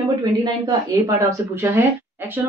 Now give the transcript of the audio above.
Number 29 का ए part आपसे पूछा है, एक्शन।